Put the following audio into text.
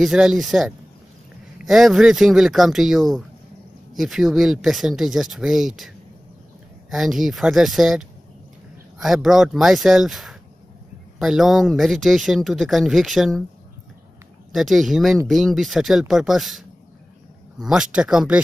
Disraeli said, "Everything will come to you if you will patiently just wait." And he further said, "I have brought myself by long meditation to the conviction that a human being with subtle purpose must accomplish